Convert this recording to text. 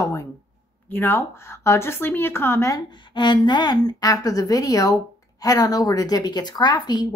You know, just leave me a comment, and then after the video, head on over to Debbie Gets Crafty.